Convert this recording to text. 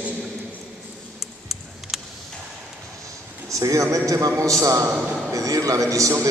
Seguidamente vamos a pedir la bendición de